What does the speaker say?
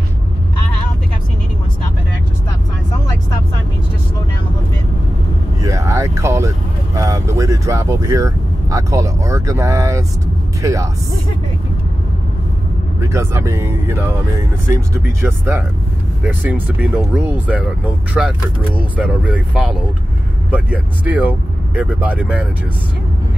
I don't think I've seen anyone stop at an actual stop sign. Something like stop sign means just slow down a little bit. Yeah, I call it, the way they drive over here, I call it organized chaos. Because, I mean, it seems to be just that. There seems to be no rules that are, no traffic rules that are really followed, but yet still, everybody manages. Yeah.